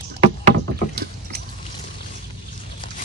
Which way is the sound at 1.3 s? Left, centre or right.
Right.